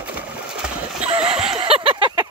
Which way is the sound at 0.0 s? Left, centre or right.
Centre.